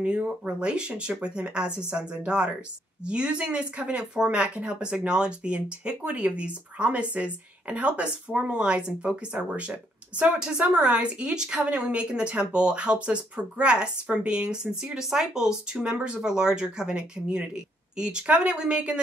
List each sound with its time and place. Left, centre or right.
0.0 s a woman's voice: centre